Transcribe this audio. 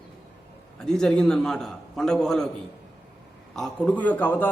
అది జరిగిందనమాట. కొండ గుహలోకి ఆ కొడుకు యొక్క అవతారం.